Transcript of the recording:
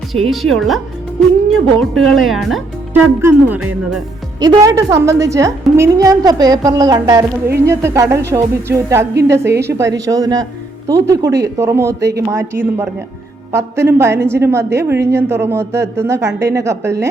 ശേഷിയുള്ള കുഞ്ഞു ബോട്ടുകളെയാണ് ടഗ് എന്ന് പറയുന്നത്. ഇതുമായിട്ട് സംബന്ധിച്ച് മിനിഞ്ഞാന്നത്തെ പേപ്പറിൽ കണ്ടായിരുന്നു, വിഴിഞ്ഞത്ത് കടൽ ശോഭിച്ചു, ടഗിന്റെ ശേഷി പരിശോധന തൂത്തുക്കുടി തുറമുഖത്തേക്ക് മാറ്റിയെന്നും പറഞ്ഞ്. 10-നും 15-നും മധ്യേ വിഴിഞ്ഞം തുറമുഖത്ത് എത്തുന്ന കണ്ടെയ്നർ കപ്പലിനെ